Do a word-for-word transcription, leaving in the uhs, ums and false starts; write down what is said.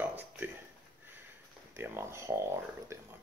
Alltid det man har och det man